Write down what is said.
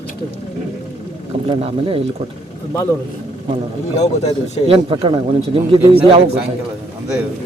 Complaint ಆಮೇಲೆ ಎಲ್ಲಿ ಕೊಟ್ಟರು? ಮಾಲೂರಲ್ಲಿ. ಮಾಲೂರಲ್ಲಿ. ಯಾವ ಗೊತ್ತಾಯ್ತು ವಿಷಯ? ಏನು ಪ್ರಕರಣ? ಒಂದು ನಿಮಿಷ, ನಿಮ್ಗೆ ಇದು ಯಾವಾಗ ಗೊತ್ತಾಯ್ತು? ಅಂದರೆ.